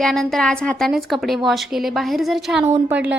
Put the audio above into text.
त्यानंतर आज हातानेच कपडे वॉश केले. बाहेर जर छान ऊन पडलं.